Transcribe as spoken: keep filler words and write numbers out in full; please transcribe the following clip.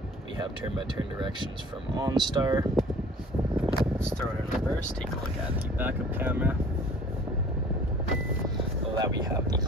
We have turn-by-turn directions from OnStar. Let's throw it in reverse, take a look at the backup camera. Below that we have the